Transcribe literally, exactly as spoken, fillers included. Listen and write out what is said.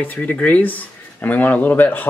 Three degrees, and we want a little bit